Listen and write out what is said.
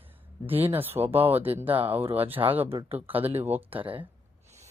ದೀನ ಸ್ವಭಾವದಿಂದ ಅವರು ಆ ಜಾಗ ಬಿಟ್ಟು ಕದಲಿ ಹೋಗ್ತಾರೆ.